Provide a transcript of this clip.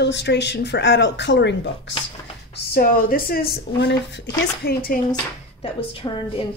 Illustration for adult coloring books. So this is one of his paintings that was turned